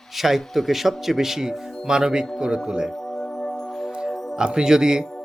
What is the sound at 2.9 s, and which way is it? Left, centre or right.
Music, centre.